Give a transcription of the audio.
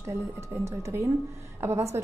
Stelle eventuell drehen. Aber was wir